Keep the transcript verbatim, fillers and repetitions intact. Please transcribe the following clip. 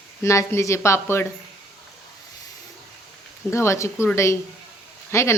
नाचणीचे पापड, गव्हाची कुरडई आहे का?